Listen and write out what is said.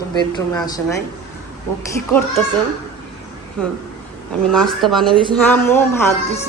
বেডরুমে আসে নাই, ও কি করতেছে? আমি নাস্তা বানিয়ে দিয়েছি। হ্যাঁ আম্মু ভাত দিছি।